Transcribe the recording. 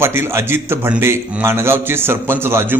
Patil Ajit भंडे, माणगावचे sarpanch Raju.